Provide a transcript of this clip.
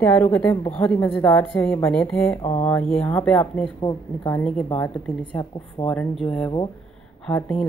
तैयार हो गए थे, बहुत ही मज़ेदार से ये बने थे। और ये यहाँ पे आपने इसको निकालने के बाद पतीले से आपको फ़ौरन जो है वो हाथ नहीं।